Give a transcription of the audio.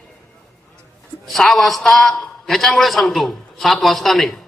6 वाजता याच्यामुळे सांगतो, 7 वाजता नाही.